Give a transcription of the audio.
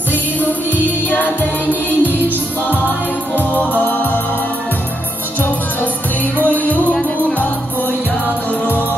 Сину мій, я день і ніч благаю Бога, щоб щасливою була твоя дорога.